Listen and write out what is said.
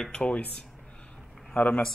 Toys. How to mess.